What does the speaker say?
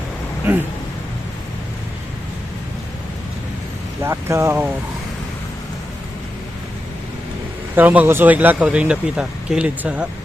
Lakaw. Pero magusuway lakaw rin dapita kilid sa.